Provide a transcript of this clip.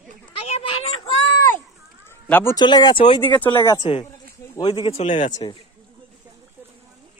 ডাব্বু চলে গেছে, ওই দিকে চলে গেছে, ওই দিকে চলে গেছে।